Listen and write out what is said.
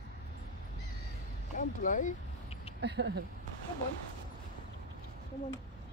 Come play. Come on. Come on.